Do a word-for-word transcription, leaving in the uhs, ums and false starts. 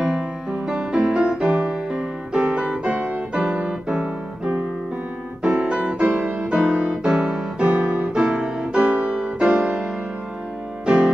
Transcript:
(no speech)